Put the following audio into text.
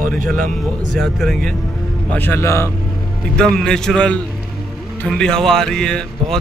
और इंशाल्लाह हम ज़ियारत करेंगे। माशाल्लाह एकदम नेचुरल ठंडी हवा आ रही है, बहुत।